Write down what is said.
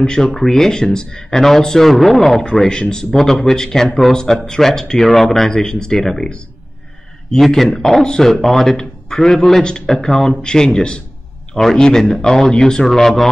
Credential creations and also role alterations, both of which can pose a threat to your organization's database. You can also audit privileged account changes or even all user logons.